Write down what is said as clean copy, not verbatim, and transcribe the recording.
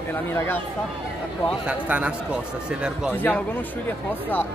E la mia ragazza sta qua. Sta nascosta, se vergogna. Ci siamo conosciuti apposta.